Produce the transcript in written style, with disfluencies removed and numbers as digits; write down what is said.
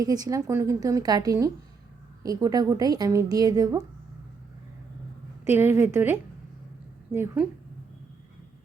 রেখেছিলাম, কোনো কিন্তু আমি কাটিনি। এই গোটা গোটাই আমি দিয়ে দেব তেলের ভেতরে। দেখুন।